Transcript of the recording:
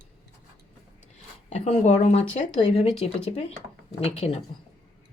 এখন গরম আছে, তো এইভাবে চেপে চেপে মেখে নেব।